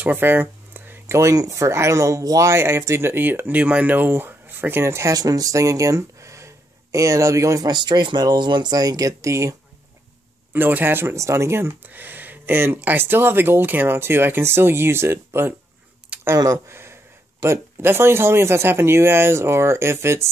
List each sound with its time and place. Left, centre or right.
0.0 s a sound: right
1.1 s speech: right
5.1 s speech: right
7.6 s speech: right
10.5 s speech: right
11.1 s speech: right
11.8 s speech: right
16.1 s a sound: centre
16.6 s speech: right